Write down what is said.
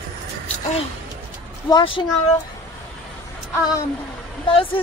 Washing all Moses.